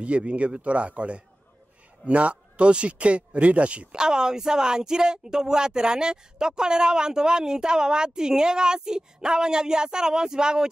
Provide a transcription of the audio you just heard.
Ebinge bitorakore na tosike leadership. Ababisa banchire ntobwaterane tokorera abanto baminto aba bating'e egasi na abanyabiasara bonsi bagocha.